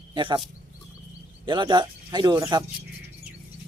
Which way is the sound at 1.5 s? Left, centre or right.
Centre.